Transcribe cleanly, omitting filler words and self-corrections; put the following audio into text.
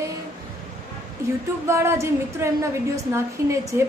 યુટ્યુબવાળા જે મિત્રો એમના વિડીયોઝ નાખીને જે